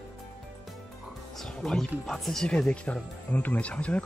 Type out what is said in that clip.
そうか、一発ジビエできたら、ほんとめちゃめちゃでか。